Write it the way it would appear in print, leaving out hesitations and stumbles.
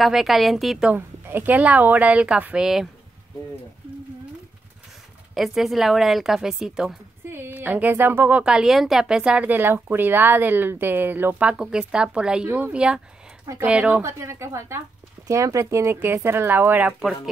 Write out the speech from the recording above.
Café calientito. Es que es la hora del café. Esta es la hora del cafecito. Sí, aunque está un poco caliente a pesar de la oscuridad, de lo opaco que está por la lluvia. El café nunca tiene que faltar. Siempre tiene que ser la hora porque...